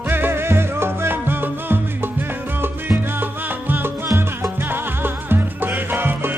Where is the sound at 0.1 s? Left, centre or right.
Right.